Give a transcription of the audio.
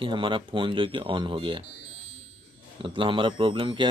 हमारा फ़ोन जो कि ऑन हो गया। मतलब हमारा प्रॉब्लम क्या।